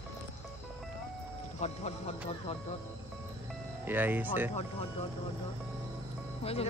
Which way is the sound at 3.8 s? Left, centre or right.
Centre.